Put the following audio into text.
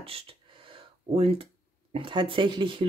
Und tatsächlich